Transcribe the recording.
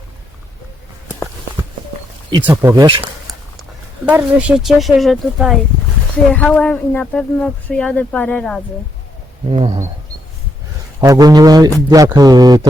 I co powiesz? Bardzo się cieszę, że tutaj przyjechałem i na pewno przyjadę parę razy. Aha. A ogólnie jak te